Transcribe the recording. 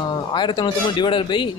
1403 divided by.